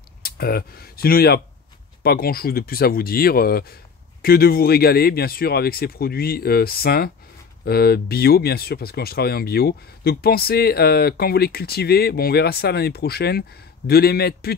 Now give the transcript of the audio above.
Sinon, il n'y a pas grand chose de plus à vous dire que de vous régaler, bien sûr, avec ces produits sains, bio, bien sûr, parce que moi je travaille en bio. Donc pensez, quand vous les cultivez, bon, on verra ça l'année prochaine, de les mettre plutôt